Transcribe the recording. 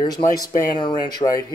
Here's my spanner wrench right